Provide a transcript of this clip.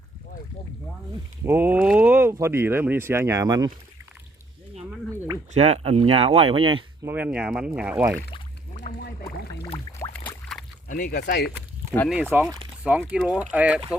โอ้ยก้มหัวมัน โอ้พอดีเลยมันนี่เสียหญ้ามัน เดี๋ยวยามมันให้เลย เสียอันหญ้าอ้อยพ่อใหญ่บ่แม่นหญ้ามันหญ้าอ้อย มันน่าม้อยไปของไผมัน อันนี้ก็ใส่อันนี้2 กิโลเออ